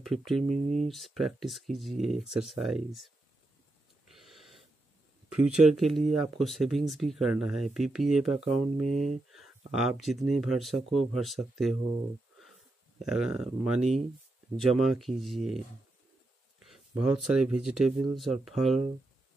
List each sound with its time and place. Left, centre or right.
0.0 s speech: centre
0.4 s speech: right
0.8 s speech: centre
4.1 s a sound: centre
5.3 s speech: centre
9.3 s a sound: centre
10.3 s speech: centre
13.0 s speech: centre
16.6 s speech: centre